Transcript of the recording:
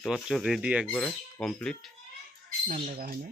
তো পাচ্ছ রেডি একবারে কমপ্লিট। নাম লেখা হয়নি।